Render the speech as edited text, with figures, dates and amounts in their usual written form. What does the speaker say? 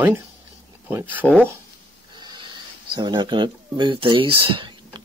9.4. So we're now going to move these.